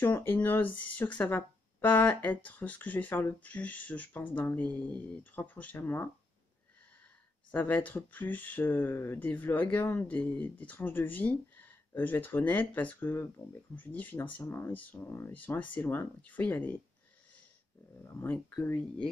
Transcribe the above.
Et Noz, c'est sûr que ça va pas être ce que je vais faire le plus, je pense, dans les 3 prochains mois. Ça va être plus des vlogs, des tranches de vie. Je vais être honnête parce que, bon, ben, comme je dis, financièrement, ils sont assez loin, donc il faut y aller. À moins qu'il y ait